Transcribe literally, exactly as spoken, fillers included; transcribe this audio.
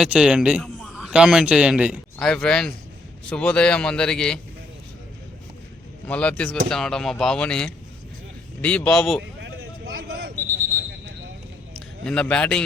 చేయండి, కామెంట్ చేయండి. Hi friends, శుభోదయం అందరికీ. మళ్ళా తీసుకొచ్చాను మా బాబుని, డి బాబు. నిన్న బ్యాటింగ్.